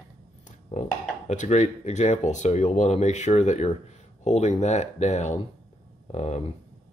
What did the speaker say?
Well, that's a great example. So you'll want to make sure that you're holding that down.